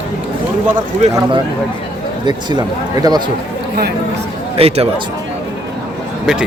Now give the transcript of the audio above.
গরুর বাজার খুবই খারাপ। আমরা দেখছিলাম। এটা বাছুর? এইটা বাছুর বেটি।